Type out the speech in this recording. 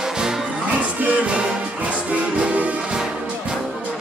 Gas d'rop, gas d'rop.